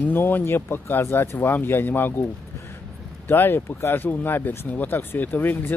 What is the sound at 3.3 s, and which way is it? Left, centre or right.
Speech, left.